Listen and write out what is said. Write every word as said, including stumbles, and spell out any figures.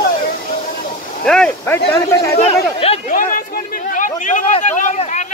ఏయ్, బయట, బయట, బయట, బయట.